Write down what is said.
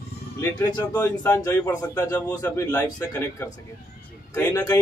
Literature तो इंसान जब ही पढ़ सकता है जब वो उसे अपनी लाइफ से कनेक्ट कर सके। कहीं ना कहीं।